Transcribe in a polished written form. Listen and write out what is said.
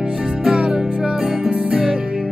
She's not a driving mistake.